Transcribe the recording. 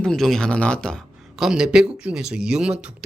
품종이 하나 나왔다. 그럼 내 100억 중에서 2억만 툭.